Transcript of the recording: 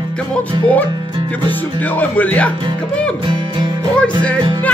Come on, sport. Give us some Dylan, will ya? Come on. I said no.